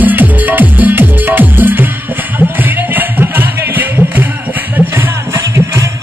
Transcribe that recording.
अब तू धीरे धीरे थका गई हो तो चला चल के।